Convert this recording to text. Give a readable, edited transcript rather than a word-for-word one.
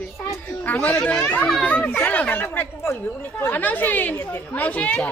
আমার। নৌসিন, নৌসিন।